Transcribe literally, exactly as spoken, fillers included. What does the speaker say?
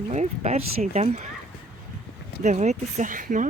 Ми вперше йдемо дивитися на